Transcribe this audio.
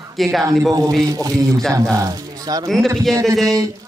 Ke kam ni bogobi oking yukchanga. Ingga pige ga jai.